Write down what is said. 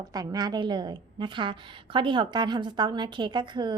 กแต่งหน้าได้เลยนะคะ ข้อดีของการทำสต๊อกเนื้อเค้กก็คือ